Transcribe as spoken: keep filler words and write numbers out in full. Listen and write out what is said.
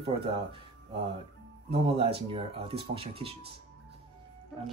For the uh, normalizing your uh, dysfunctional tissues.